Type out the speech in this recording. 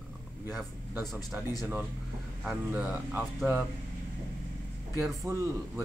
We have done some studies and all, and after careful